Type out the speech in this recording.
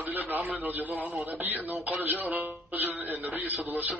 الله بن عمرو رضي الله عنه عن أبيه أنه قال: جاء رجل إلى النبي صلى الله عليه وسلم.